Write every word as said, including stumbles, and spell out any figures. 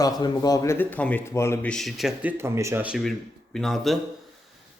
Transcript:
Daxili müqavilədir, tam etibarlı bir şirkətdir, tam yaşayışlı bir binadır.